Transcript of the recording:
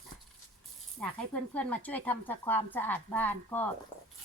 อยากให้เพื่อนๆมาช่วยทำความสะอาดบ้านก็